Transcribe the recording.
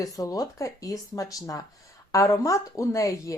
Солодка і смачна. Аромат у неї.